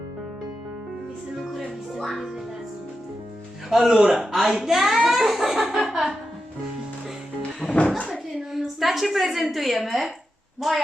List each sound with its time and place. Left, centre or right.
1.4 s music: centre
3.7 s a woman's voice: centre
5.7 s a sound: centre
7.6 s music: right
8.5 s a woman's voice: centre